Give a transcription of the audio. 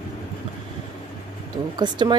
तो कस्टमाइज।